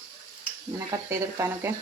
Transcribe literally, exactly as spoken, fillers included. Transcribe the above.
ഇങ്ങനെ കട്ട് ചെയ്തെടുക്കാനൊക്കെ.